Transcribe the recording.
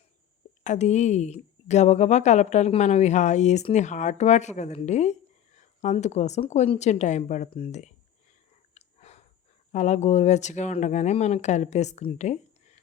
అది గబగబా కలపడానికి మనం వేసింది హాట్ వాటర్ కదండి, అందుకోసం కొంచెం టైం పడుతుంది. అలా గోరువెచ్చగా ఉండగానే మనం కలిపేసుకుంటే.